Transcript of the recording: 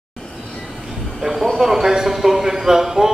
今度の快速東京行きは。